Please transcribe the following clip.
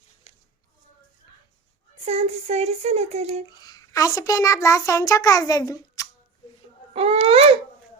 Sen de söylesene Talin. Ayşe Pelin abla, seni çok özledim.